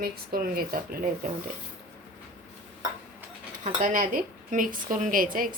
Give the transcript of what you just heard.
Mix करून घ्यायचं आपल्याला याच्यामध्ये. हाताने आधी मिक्स करून घ्यायचं एक.